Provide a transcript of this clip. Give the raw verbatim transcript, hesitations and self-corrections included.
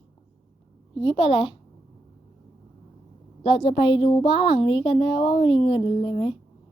ยี่ไปเลย เราจะไปดูบ้านหลังนี้กันนะว่ามันมีเงินเลยไหม